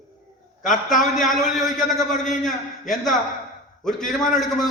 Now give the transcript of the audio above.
കർത്താവിന്റെ ആലോചന ചോദിക്കാന്നൊക്കെ പറഞ്ഞു കഴിഞ്ഞാൽ എന്താ? ഒരു തീരുമാനം എടുക്കുമ്പോൾ.